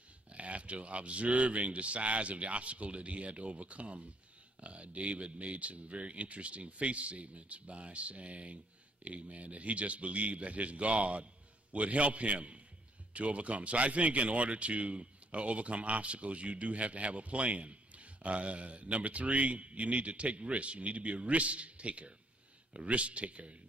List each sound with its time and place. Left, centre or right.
0.3 s speech: right